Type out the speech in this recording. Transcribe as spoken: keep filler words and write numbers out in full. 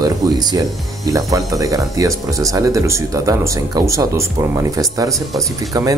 Judicial y la falta de garantías procesales de los ciudadanos encausados por manifestarse pacíficamente.